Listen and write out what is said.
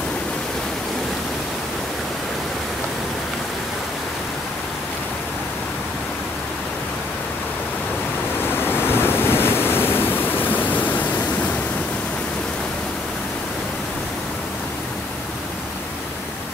(no speech)